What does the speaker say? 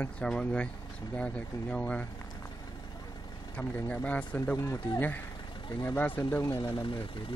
Chào mọi người, chúng ta sẽ cùng nhau thăm cái ngã ba Sơn Đông một tí nhé. Cái ngã ba Sơn Đông này là nằm ở cái